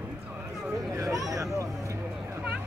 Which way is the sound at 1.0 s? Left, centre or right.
Right.